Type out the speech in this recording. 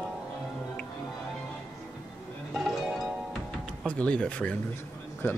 I was going to leave it at 300 because that